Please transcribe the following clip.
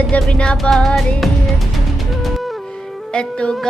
যাবি না পারে এত।